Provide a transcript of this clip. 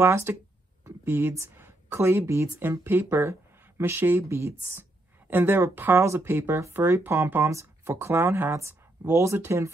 Plastic beads, clay beads, and paper mache beads. And there were piles of paper, furry pom-poms for clown hats, rolls of tin.